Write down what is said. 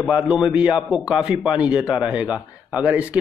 बादलों में भी आपको काफ़ी पानी देता रहेगा। अगर इसके।